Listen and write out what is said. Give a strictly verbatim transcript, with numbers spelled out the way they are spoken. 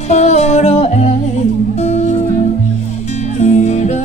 Horo.